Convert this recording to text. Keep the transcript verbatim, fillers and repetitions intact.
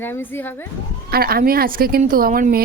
নিরামিষই হবে। আর আমি আজকে কিন্তু আমার মেয়ে।